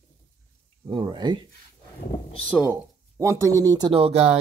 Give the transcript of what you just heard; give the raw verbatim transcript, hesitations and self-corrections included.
All right. So one thing you need to know, guys.